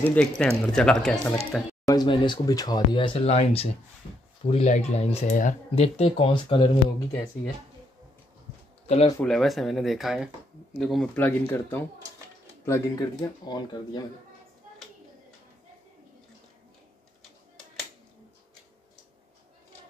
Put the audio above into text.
देखते हैं अंदर चला कैसा लगता है। गाइस मैंने इसको बिछा दिया ऐसे लाइन से, पूरी लाइट लाइन से है यार। देखते हैं कौन से कलर में होगी, कैसी है। कलरफुल है वैसे, मैंने देखा है। देखो मैं प्लग इन करता हूँ, प्लग इन कर दिया, ऑन कर दिया मैंने।